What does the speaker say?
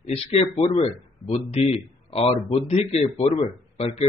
इसके पूर्व बुद्धि और बुद्धि के पूर्व प्रकृति।